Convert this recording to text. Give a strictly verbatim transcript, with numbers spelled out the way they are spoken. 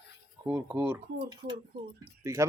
খুর খুর। খুর খুর খুর। তুই খাবি?